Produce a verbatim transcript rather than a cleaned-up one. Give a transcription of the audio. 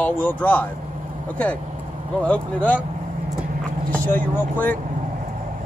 All-wheel drive. Okay, I'm gonna open it up, just show you real quick.